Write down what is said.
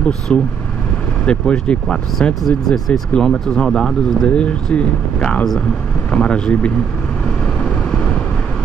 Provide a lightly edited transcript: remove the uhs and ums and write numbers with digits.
Cabuçu, depois de 416 quilômetros rodados desde casa, Camaragibe.